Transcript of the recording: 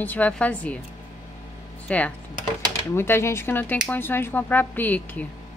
Gente vai fazer, certo? Tem muita gente que não tem condições de comprar aplique.